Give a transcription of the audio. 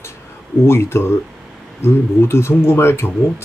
5이더를 모두 송금할 경우.